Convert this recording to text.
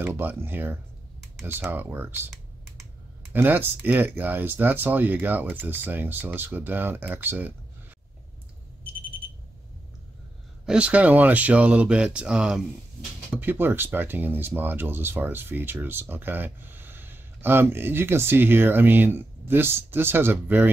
Middle button here is how it works. And that's it, guys. That's all you got with this thing. So let's go down, exit. I just kind of want to show a little bit what people are expecting in these modules as far as features, okay? You can see here, I mean, this has a very